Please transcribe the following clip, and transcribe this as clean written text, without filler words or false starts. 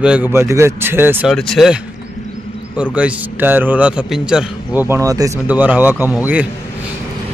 बज गए 6, 6:30 और गाइस टायर हो रहा था पंचर, वो बनवाते इसमें दोबारा हवा कम होगी।